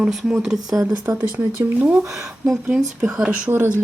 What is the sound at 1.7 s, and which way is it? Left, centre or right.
Speech, right.